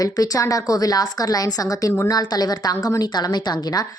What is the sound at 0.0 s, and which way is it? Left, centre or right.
Speech, left.